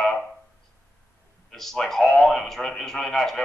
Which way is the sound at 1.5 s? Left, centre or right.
Centre.